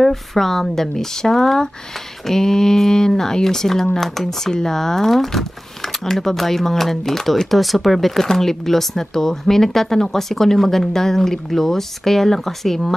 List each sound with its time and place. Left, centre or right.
0.0 s speech: centre